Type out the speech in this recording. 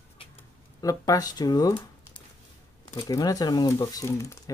Lepas dulu. Bagaimana cara mengunboxing?